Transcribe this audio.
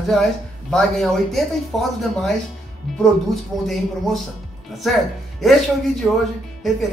Reais, vai ganhar 80 e fora os demais produtos que vão ter em promoção, tá certo? Este foi o vídeo de hoje, referente